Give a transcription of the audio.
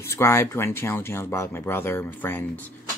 Subscribe to any channel, the channel's by my brother, my friends.